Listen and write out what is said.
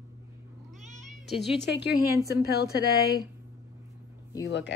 Did you take your handsome pill today? You look